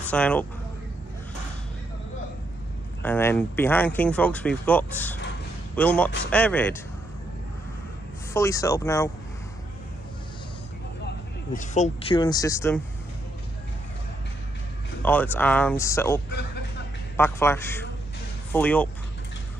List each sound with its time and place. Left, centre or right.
0.1 s speech: centre
3.0 s speech: centre
8.3 s speech: centre
11.5 s speech: left
15.0 s speech: centre
17.2 s speech: centre